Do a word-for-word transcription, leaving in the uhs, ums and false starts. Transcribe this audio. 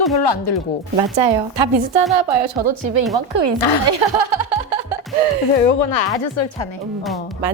별로 안 들고. 맞아요. 다 비슷하나 봐요. 저도 집에 이만큼 있어요. 그래서 요거는 아주 솔찬해. 어.